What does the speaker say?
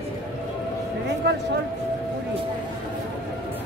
Me vengo al sol, Juli.